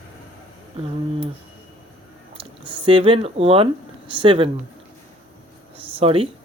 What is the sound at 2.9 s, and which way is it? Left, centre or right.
Speech, right.